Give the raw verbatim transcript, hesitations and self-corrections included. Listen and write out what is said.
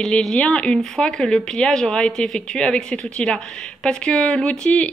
les liens une fois que le pliage aura été effectué avec cet outil-là. Parce que l'outil,